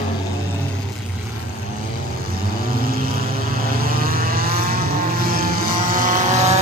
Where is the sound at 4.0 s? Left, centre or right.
Right.